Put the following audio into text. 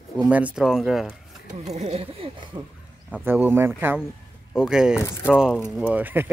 Woman stronger. After woman come, okay, strong boy.